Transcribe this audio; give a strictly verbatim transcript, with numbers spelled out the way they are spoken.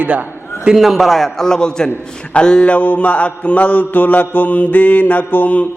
তিন নম্বর আয়াত আল্লাহ বলছেন, আল্লাউমা আকমালতু লাকুম দীনাকুম।